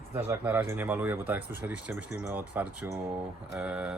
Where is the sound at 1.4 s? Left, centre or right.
Left.